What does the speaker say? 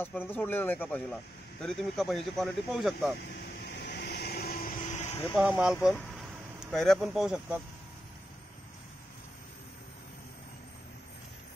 आजपर्यंत सोडलेलं नाही कपाशीला, तरी तुम्ही कपाशीची क्वालिटी पाहू शकता. हे पहा माल पण, कैऱ्या पण पाहू शकतात.